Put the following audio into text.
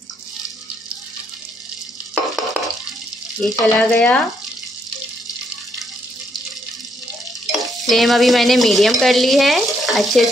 ये चला गया। फ्लेम अभी मैंने मीडियम कर ली है। अच्छे।